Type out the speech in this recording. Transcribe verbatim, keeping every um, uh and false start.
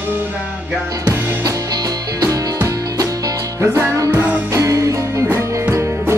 What I got. 'Cause I'm lucky to have.